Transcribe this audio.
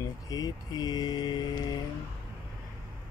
Titin.